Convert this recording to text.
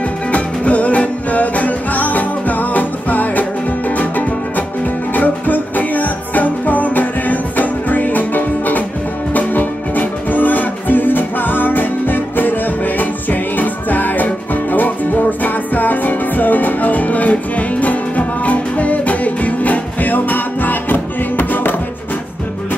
Put another log on the fire. Go cook me up some cornbread and some greens. Pull out to the car and lift it up and change the tire. I want to wash my socks and sew my old blue jeans. Come on, baby, you can fill my pocket and go fetch my slippers.